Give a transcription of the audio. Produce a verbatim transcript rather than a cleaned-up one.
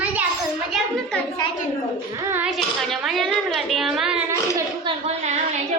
મજાક કરું, મજાક ન કરું, સાચું કહું. હા, આજે કરજો, મજા નથી કરતી. મારા નથી દુકાન ખોલના આવડે છે.